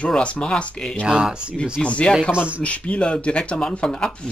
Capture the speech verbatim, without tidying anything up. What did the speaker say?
Majora's Mask, ey. Ich mein, wie, Ja, ist übelst wie sehr kann man komplex. einen Spieler direkt am Anfang abfucken?